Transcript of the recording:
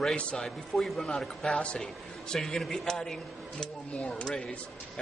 Array side before you run out of capacity. So you're going to be adding more and more arrays.